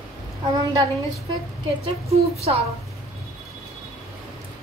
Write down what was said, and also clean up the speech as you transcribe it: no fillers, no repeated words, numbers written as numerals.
अब हम डालेंगे इस पर केचप खूब सारा।